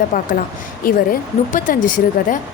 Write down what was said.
பார்க்கலாம். இவர் 35 சிறுகதை.